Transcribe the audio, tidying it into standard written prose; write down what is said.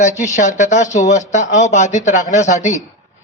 शांतता सुव्यवस्था अबाधित राखण्यासाठी.